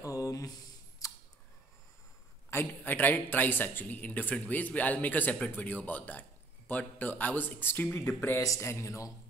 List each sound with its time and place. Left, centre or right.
0.0 s a sound: left
2.5 s speech: left
8.4 s speech: left